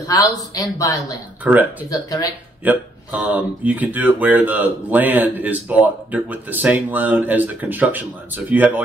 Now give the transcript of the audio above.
House and buy land. Correct. Is that correct? Yep. You can do it where the land is bought with the same loan as the construction loan. So if you have all